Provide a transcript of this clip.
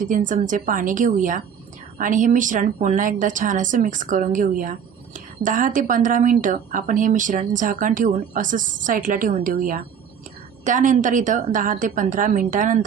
3 चमचे पाणी घेऊया आणि हे मिश्रण पुन्हा एकदा छान असं मिक्स करून घेऊया. 10 ते 15 मिनटं आपण हे मिश्रण झाकण ठेवून असं साईडला ठेवून देऊया. त्यानंतर इथं 10 ते 15 मिनटानंतर.